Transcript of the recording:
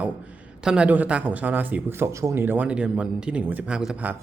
ทำนายดวงชะตาของชาวราศีพฤษภช่วงนี้แล้วว่าในเดือนวันที่1ถึง15 พฤษภาค